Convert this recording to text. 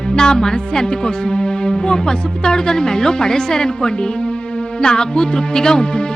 నా మనశ్శాంతి కోసం ఓ పసుపు తాడు దాని మెళ్ళో పడేశారనుకోండి, నాకు తృప్తిగా ఉంటుంది.